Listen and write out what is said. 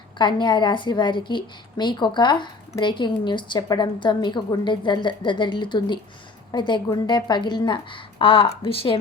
కన్యా రాశి వారికి మీకు ఒక బ్రేకింగ్ న్యూస్ చెప్పడంతో మీకు గుండె దద్దరిల్లుతుంది. అయితే గుండె పగిలిన ఆ విషయం.